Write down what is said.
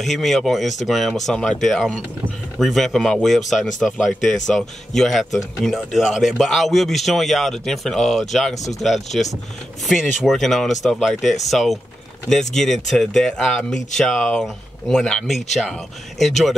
Hit me up on Instagram or something like that. I'm revamping my website and stuff like that, so you'll have to, you know, do all that. But I will be showing y'all the different jogging suits that I just finished working on and stuff like that. So let's get into that. I meet y'all when I meet y'all. Enjoy the